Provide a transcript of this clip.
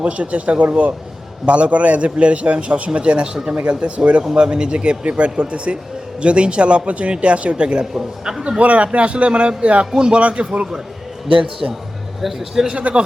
অবশ্যই চেষ্টা করব ভালো করার। As a player হিসেবে আমি সবসময় চাই ন্যাশনাল টিমে খেলতে, সো ওইরকমভাবে নিজেকে প্রিপেয়ার করতেছি। যদি ইনশাল্লাহ অপরচুনিটি আসে, ওটা গ্র্যাব করবো। আপনি তো বোলার, আপনি আসলে মানে কোন বোলারকে ফলো করেন? Dale Steyn. স্টেনের সাথে।